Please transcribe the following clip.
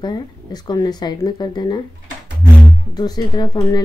है, इसको हमने साइड में कर देना है। दूसरी तरफ हमने।